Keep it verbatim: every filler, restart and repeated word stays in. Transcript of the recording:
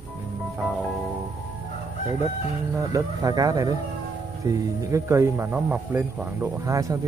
Vào cái đất đất pha cát này đấy, thì những cái cây mà nó mọc lên khoảng độ hai xăng ti.